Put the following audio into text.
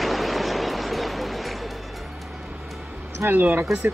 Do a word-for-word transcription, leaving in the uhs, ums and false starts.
Allora, queste